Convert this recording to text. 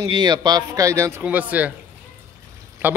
Sunguinha pra ficar aí dentro com você. Tá bom?